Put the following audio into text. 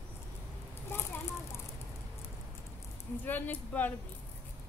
Dobra, mogę. Żadnych Barbie.